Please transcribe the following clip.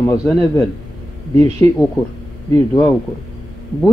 Namazdan evvel bir şey okur, bir dua okur. Bu